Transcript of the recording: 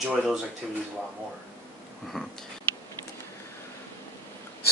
Enjoy those activities a lot more. Mm-hmm.